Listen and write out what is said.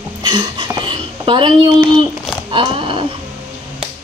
Parang yung